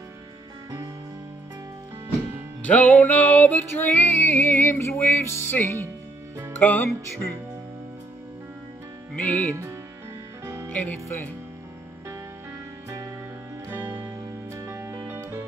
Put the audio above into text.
Don't all the dreams we've seen come true mean anything?